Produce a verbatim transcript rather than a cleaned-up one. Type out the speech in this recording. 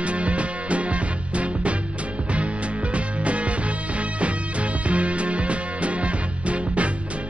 (no speech)